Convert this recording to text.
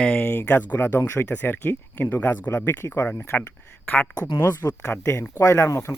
এই গাছগুলা ধ্বংস হইতেছে আর কি। কিন্তু গাছগুলা বিক্রি করেন। কাঠ খুব মজবুত কাঠ, দেখেন কয়লার মতন।